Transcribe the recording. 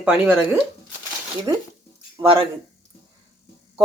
பனிவரகு, இது வரகு.